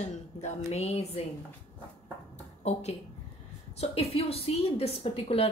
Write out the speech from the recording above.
The amazing. Okay, so if you see this particular